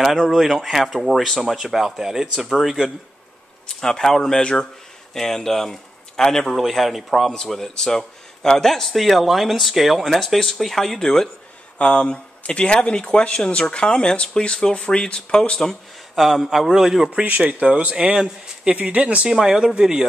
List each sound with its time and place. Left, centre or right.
0.0 s speech: centre
3.6 s speech: centre
16.2 s speech: centre
17.5 s speech: right
18.7 s speech: right
19.2 s speech: centre